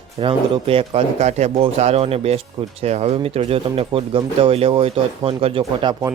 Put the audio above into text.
રંગ રૂપે કદ કાઠે બહુ સારો અને બેસ્ટ ખૂટ છે. હવે મિત્રો, જો તમને ખૂટ ગમતો હોય, લેવો હોય તો જ ફોન કરજો, ખોટા ફોન.